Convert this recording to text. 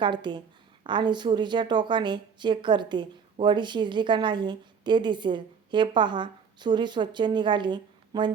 काढते आणि सुरीच्या टोकाने चेक करते, वडी शिजली का नाही ते दिसेल. हे पहा, सुरी स्वच्छ निघाली. म्हणजे.